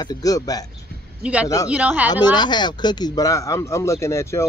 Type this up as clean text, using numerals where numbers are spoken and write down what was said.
The good batch. You got the, you don't have I mean, I have cookies, but I'm looking at your.